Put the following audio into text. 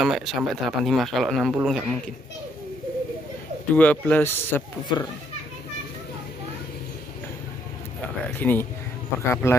Sampai 85, kalau 60 nggak mungkin. 12 subwoofer ya, kayak gini. Perkabelan.